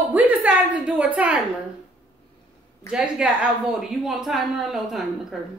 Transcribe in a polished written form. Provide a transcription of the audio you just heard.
We decided to do a timer. Judge got outvoted. You want timer or no timer, Kirby?